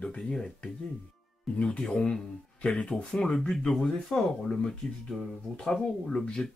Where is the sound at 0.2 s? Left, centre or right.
Centre.